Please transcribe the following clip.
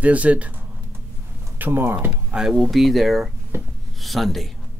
Visit tomorrow. I will be there Sunday.